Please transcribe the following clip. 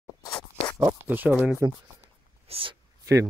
Ja, då kör vi en liten film.